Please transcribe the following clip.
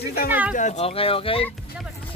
Okay.